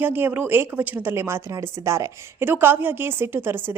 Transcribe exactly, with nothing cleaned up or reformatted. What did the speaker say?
ಅವರು ಏಕವಚನದಲ್ಲೇ ಮಾತನಾಡಿಸಿದ್ದಾರೆ. ಇದು ಕಾವ್ಯಗೆ ಸಿಟ್ಟು ತರಿಸಿದೆ.